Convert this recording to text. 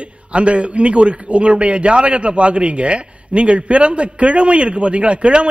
அந்த இன்னைக்கு ஒரு உங்களுடைய ஜாதகத்தை பாக்குறீங்க, நீங்கள் பிறந்த கிழமை இருக்கு பாத்தீங்களா, கிழமை.